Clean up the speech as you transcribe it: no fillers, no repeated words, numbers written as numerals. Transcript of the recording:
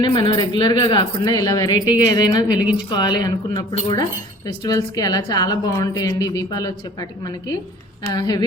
మనం రెగ్యులర్గా కాకుండా ఇలా వెరైటీగా ఏదైనా వెలిగించుకోవాలి అనుకున్నప్పుడు కూడా ఫెస్టివల్స్కి అలా చాలా బాగుంటాయండి. దీపాలు వచ్చేపాటికి మనకి హెవీ.